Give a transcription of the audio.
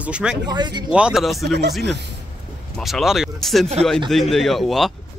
So schmecken? Wow, da ist eine Limousine. Maschallah, Digga. Was ist denn für ein Ding, Digga? Oha.